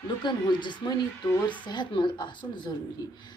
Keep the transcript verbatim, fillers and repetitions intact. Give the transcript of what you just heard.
لُکَن ہُنٛد جِسمٲنی طور صحت منٛد آسُن ضروٗری۔